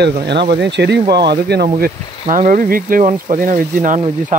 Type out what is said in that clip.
இருக்கணும். ஏன்னா பார்த்தீங்கன்னா செடியும் பாவம், அதுக்கு நமக்கு நாம் எப்படி வீக்லி ஒன்ஸ் பார்த்தீங்கன்னா veg non veg.